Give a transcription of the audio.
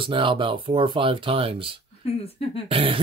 Now about 4 or 5 times.